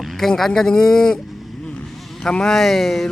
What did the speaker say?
แข่งขันกันอย่างนี้ ทำให้